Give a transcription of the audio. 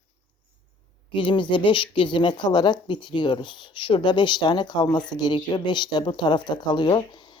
Gülümüze 5 gözleme kalarak bitiriyoruz. Şurada 5 tane kalması gerekiyor. 5 de bu tarafta kalıyor.